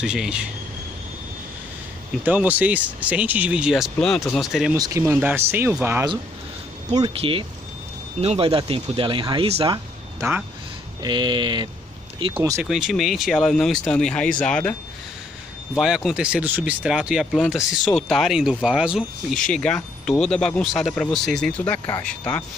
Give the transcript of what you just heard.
Gente. Então vocês, se a gente dividir as plantas, nós teremos que mandar sem o vaso, porque não vai dar tempo dela enraizar, tá? E consequentemente, ela não estando enraizada, vai acontecer do substrato e a planta se soltarem do vaso e chegar toda bagunçada para vocês dentro da caixa, tá?